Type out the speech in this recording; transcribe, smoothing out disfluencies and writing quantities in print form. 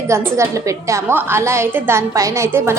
గన్సుగట్లు పెట్టామో అలా అయితే దానిపైన అయితే మనం.